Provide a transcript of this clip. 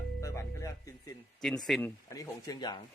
ไต้หวันเขาเรียกจินซิน จินซิน อันนี้หงเชียงหยาง